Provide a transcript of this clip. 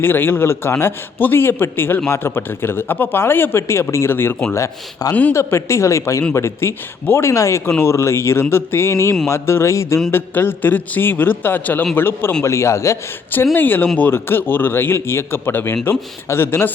ரயில்களுக்கான புதிய பெட்டிகள் மாற்றப்பட்டிருக்கிறது. அப்போ பழைய பெட்டி அப்படிங்கிறது இருக்கும்ல, அந்த பெட்டிகளை பயன்படுத்தி போடிநாயக்கனூரில் இருந்து தேனி, மதுரை, திண்டுக்கல், திருச்சி, விருத்தாச்சலம், விழுப்புரம் வழியாக சென்னை எழும்பூருக்கு ஒரு ரயில் இயக்கப்பட வேண்டும். அது.